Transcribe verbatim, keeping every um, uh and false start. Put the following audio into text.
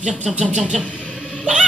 Viens, viens, viens, viens, viens.